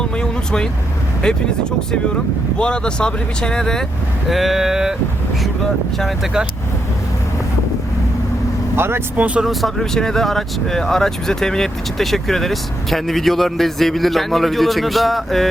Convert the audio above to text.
Olmayı unutmayın. Hepinizi çok seviyorum. Bu arada Sabri Biçen'e de şurada Rent-A-Car. Araç sponsorumuz Sabri Biçen'e de araç bize temin ettiği için teşekkür ederiz. Kendi videolarını da izleyebilirler. Kendi Onlarla video çekmiştik. videolarını da.